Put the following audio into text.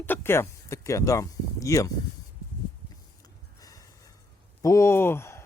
Таке, да, є. По